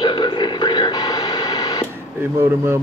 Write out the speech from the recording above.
Hey, Motor.